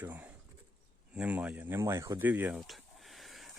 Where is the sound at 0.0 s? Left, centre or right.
Right.